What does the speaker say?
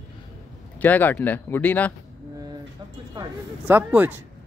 क्या काटना है गुड्डी ना? सब कुछ काट। सब कुछ।